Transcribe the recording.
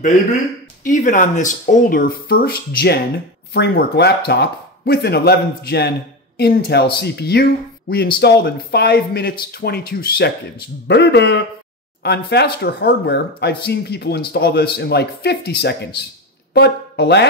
Baby! Even on this older first gen Framework laptop with an 11th gen Intel CPU, we installed in 5 minutes 22 seconds. Baby! On faster hardware, I've seen people install this in like 50 seconds. But alas,